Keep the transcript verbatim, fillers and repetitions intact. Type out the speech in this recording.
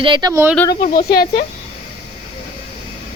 এটা ময়ূরের ওপর বসে আছে।